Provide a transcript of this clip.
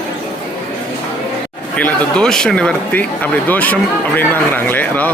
இல்லை, இந்த தோஷ நிவர்த்தி, அப்படி தோஷம் அப்படின்னாங்கிறாங்களே,